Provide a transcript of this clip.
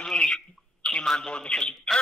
Really came on board because